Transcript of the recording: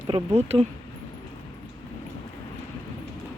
Роботу.